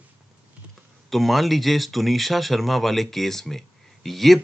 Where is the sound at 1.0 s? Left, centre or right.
Centre.